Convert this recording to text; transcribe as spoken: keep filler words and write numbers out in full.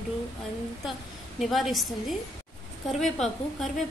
అంతా నివారిస్తుంది. కరివేపాకు కరివేపాకు.